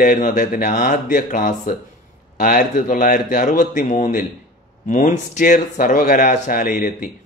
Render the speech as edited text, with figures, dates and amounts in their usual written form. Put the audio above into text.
ആയിരുന്നു അദ്ദേഹത്തിന്റെ ആദ്യ ക്ലാസ്. 1963 മൂൻസ്റ്റേർ സർവകലാശാലയിലെത്തി.